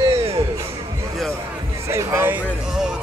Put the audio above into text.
Yeah. Say, man.